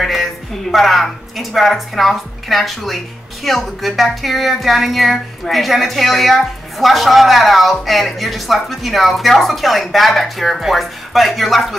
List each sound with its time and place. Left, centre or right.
0.0 s a woman's voice: centre